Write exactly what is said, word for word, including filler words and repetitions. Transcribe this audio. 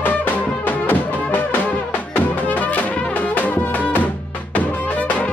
(no speech)